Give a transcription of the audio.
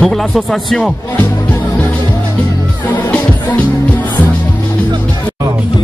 Pour l'association.